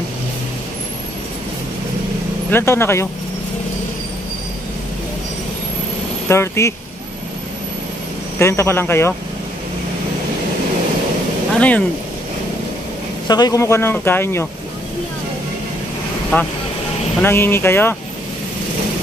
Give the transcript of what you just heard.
Ilan taon na kayo? 30? 30 pa lang kayo? Ano yun? Saan kayo kumukuha ng pagkain nyo? Ha? Nangingi kayo?